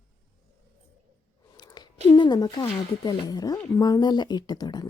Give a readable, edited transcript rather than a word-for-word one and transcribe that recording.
പിന്നെ നമുക്ക് ആദ്യത്തെ ലെയർ മണൽ ഇട്ട് തുടങ്ങാം.